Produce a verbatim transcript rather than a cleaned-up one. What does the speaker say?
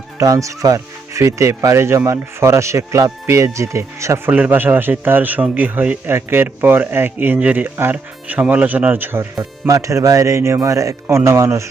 Transfer ফিতে পাড়ি জমান ফরাসি ক্লাব পিএসজিতে। সাফল্যের পাশাপাশি তার সঙ্গী হয় একের পর এক ইনজুরি আর সমালোচনার ঝড়। মাঠের বাইরে নেইমার এক অন্য মানুষ।